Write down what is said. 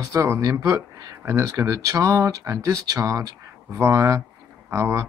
On the input, and it's going to charge and discharge via our